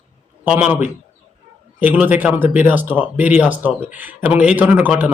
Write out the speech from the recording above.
অমানবিক। এগুলো থেকে আমাদের বেরিয়ে আসতে হবে এবং এই ধরনের ঘটনা।